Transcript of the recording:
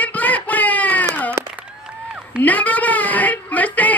Blackwell. Number 1, Mercedes.